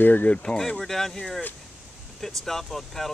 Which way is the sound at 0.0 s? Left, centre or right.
Left.